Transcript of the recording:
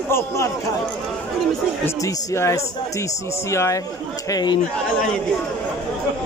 Of mankind. It's DCI, DCCI, Kane.